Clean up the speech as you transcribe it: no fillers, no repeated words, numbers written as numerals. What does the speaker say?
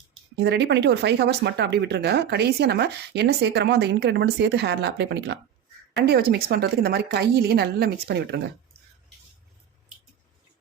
இதை ரெடி பண்ணிவிட்டு ஒரு 5 ஹவர்ஸ் மட்டும் அப்படியே விட்டுருங்க. கடைசியாக நம்ம என்ன சேர்க்குறோமோ அந்த இன்க்ரீடியன்ட் மட்டும் சேர்த்து ஹேரில் அப்ளை பண்ணிக்கலாம். கரண்டியை வச்சு மிக்ஸ் பண்ணுறதுக்கு இந்த மாதிரி கையிலேயே நல்லா மிக்ஸ் பண்ணி விட்டுருங்க.